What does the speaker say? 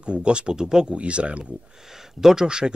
Gospodu Bogu Izraelovu, dođoše.